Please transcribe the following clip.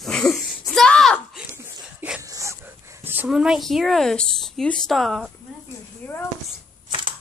Stop! Someone might hear us. You stop. One of your heroes?